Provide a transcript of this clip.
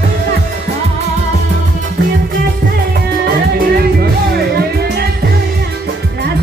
Tong. Sayang.